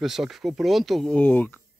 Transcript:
Pessoal, que ficou pronto o